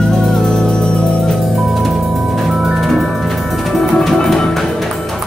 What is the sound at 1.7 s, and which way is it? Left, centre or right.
Music, centre.